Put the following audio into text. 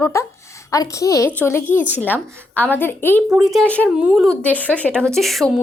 আর খেয়ে চলে গিয়েছিলাম আমাদের এই পুরীতে আসার মূল উদ্দেশ্য, সেটা হচ্ছে সমুদ্র।